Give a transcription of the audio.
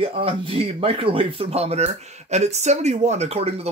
On the microwave thermometer, and it's 71 according to the